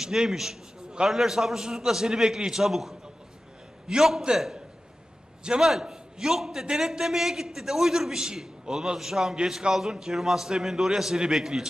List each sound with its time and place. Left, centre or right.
0.0 s a man's voice: centre